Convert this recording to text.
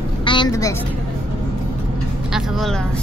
I am the best. Out of all of us.